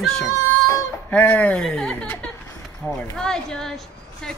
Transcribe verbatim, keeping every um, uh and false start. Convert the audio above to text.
Hey. How are you? Hi, Josh. So